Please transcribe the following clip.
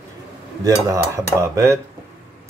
ندير لها حبه بيض.